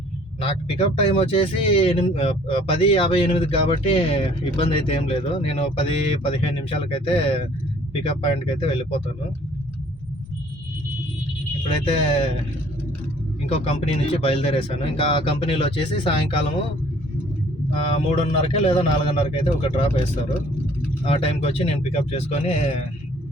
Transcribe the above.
నాకు pickup time వచ్చేసి 10:58 కాబట్టి ఇబ్బంది అయితే ఏం లేదు. నేను 10:15 నిమిషాలకైతే పికప్ పాయింట్కి అయితే వెళ్ళిపోతాను. ఇప్పుడైతే ఇంకో కంపెనీ నుంచి బయలుదేరేసాను. ఇంకా ఆ కంపెనీలో వచ్చేసి సాయంకాలము 3:30కి లేదా 4:30కి అయితే ఒక డ్రాప్ వేస్తారు. ఆ టైంకి వచ్చి నేను పికప్ చేసుకొని.